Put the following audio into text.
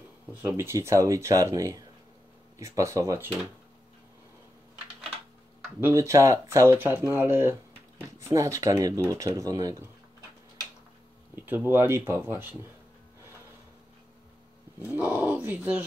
Zrobić jej całej czarnej i wpasować ją. Były całe czarne, ale znaczka nie było czerwonego. I to była lipa właśnie. No, widzę,